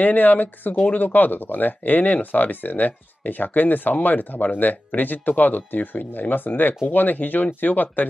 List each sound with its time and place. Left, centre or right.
0.0 s speech: left